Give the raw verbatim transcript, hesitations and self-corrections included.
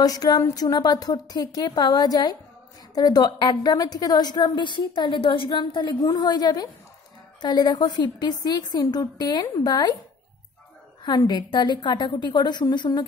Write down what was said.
দশ গ্রাম চুনাপাথর থেকে পাওয়া যায়। তাহলে এক গ্রামের থেকে দশ গ্রাম বেশি, তাহলে দশ গ্রাম তাহলে গুণ হয়ে যাবে। তাহলে দেখো fifty six into ten by hundred, তাহলে কাটাকুটি করো, শূন্য শূন্য।